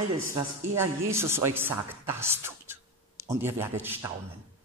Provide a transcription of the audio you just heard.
Alles, was er, Jesus, euch sagt, das tut. Und ihr werdet staunen.